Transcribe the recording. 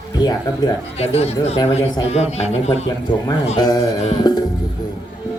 เพียกับเลือดจะลืมเด้อแต่ว่าจะใส่ร่วมกันในคนเตรียมส่งมาให้ เออเออโอเค